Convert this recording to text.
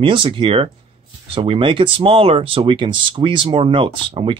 Music here. So we make it smaller so we can squeeze more notes and we